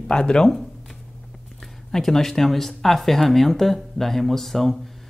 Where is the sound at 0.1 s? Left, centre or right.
Left.